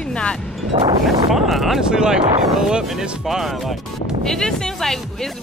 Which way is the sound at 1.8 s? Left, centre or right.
Right.